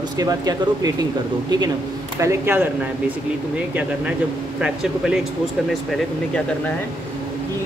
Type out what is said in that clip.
उसके बाद क्या करो, प्लेटिंग कर दो, ठीक है ना। पहले क्या करना है बेसिकली, तुम्हें क्या करना है, जब फ्रैक्चर को पहले एक्सपोज करने से पहले तुमने क्या करना है कि